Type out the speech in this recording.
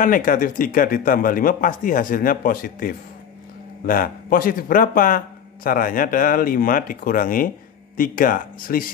Negatif 3 ditambah 5 pasti hasilnya positif. Nah, positif berapa? Caranya adalah 5 dikurangi 3. Selisih.